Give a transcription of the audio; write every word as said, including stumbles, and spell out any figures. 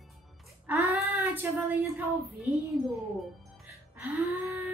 Ah, a tia Valênia tá ouvindo. Ah,